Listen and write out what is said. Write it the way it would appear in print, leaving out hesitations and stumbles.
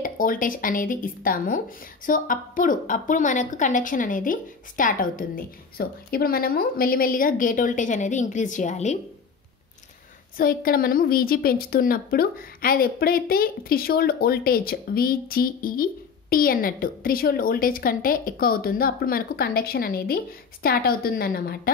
Voltage అనేది ఇస్తాము. So అప్పుడు మనకు కండక్షన్ అనేది స్టార్ట్ అవుతుంది. సో ఇప్పుడు మనము మెల్లిమెల్లిగా గేట్ వోల్టేజ్ అనేది ఇంక్రీజ్ చేయాలి. సో ఇక్కడ మనము VG పెంచుతున్నప్పుడు అది ఎప్పుడైతే threshold voltage VGE T అన్నట్టు థ్రెషోల్డ్ వోల్టేజ్ కంటే ఎక్కువ అవుతుందో అప్పుడు మనకు కండక్షన్ అనేది స్టార్ట్ అవుతుంది అన్నమాట.